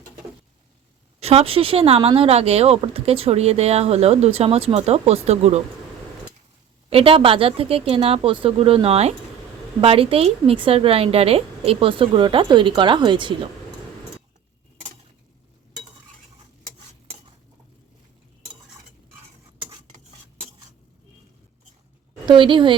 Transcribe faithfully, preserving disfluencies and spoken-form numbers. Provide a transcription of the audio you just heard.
সবশেষে নামানোর আগে ওপর থেকে ছড়িয়ে দেওয়া হলো দু চামচ মতো পোস্ত গুঁড়ো। এটা বাজার থেকে কেনা পোস্ত গুঁড়ো নয়, বাড়িতেই মিক্সার গ্রাইন্ডারে এই পোস্ত গুঁড়োটা তৈরি করা হয়েছিল। তৈরি হয়ে।